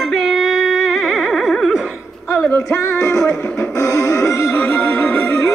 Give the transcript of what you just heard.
Spend a little time with me.